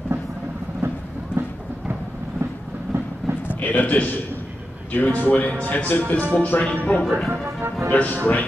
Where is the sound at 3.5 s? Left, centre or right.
Left.